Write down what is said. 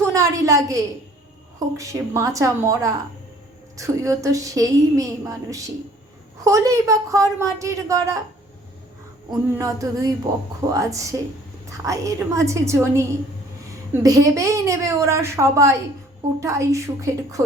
নারী লাগে, হোক সে বাঁচা মরা। তুইও তো সেই মেয়ে মানুষই, হলেই বা খড় মাটির গড়া। উন্নত দুই বক্ষ আছে, থায়ের মাঝে জনি, ভেবেই নেবে ওরা সবাই ওটাই সুখের।